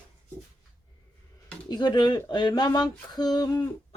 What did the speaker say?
이거를 얼마만큼